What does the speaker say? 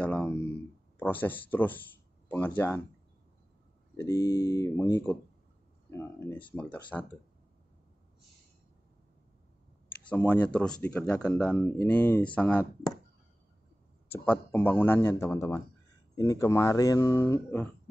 Dalam proses terus pengerjaan. Jadi mengikut. Nah, ini smelter 1. Semuanya terus dikerjakan dan ini sangat cepat pembangunannya teman-teman. Ini kemarin.